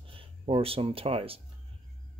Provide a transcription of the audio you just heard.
or some ties.